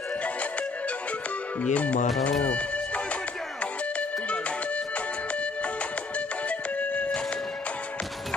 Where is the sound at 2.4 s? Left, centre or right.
Left.